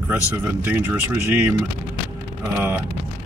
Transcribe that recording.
Aggressive and dangerous regime.